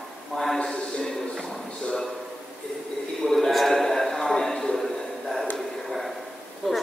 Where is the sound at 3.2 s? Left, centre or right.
Centre.